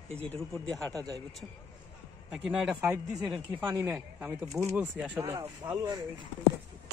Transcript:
এই যে এটার উপর দিয়ে হাঁটা যায়, বুঝছো নাকি না? এটা 5 দিছে, এটা কি পানি নেয়? আমি তো ভুল বলছি আসলে। ভালো। আর।